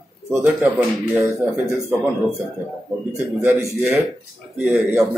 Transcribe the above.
So that अपन ये offences को अपन रोक सकते हैं। पब्लिक से गुजारिश ये है कि ये अपने।